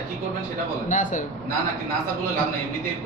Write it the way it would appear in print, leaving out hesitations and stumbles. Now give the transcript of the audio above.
কি করবেন সেটা বলেন। না স্যার। না না, কি না স্যার বলে লাভ নাই, এমনিতেই।